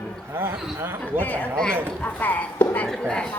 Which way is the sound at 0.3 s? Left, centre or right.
Right.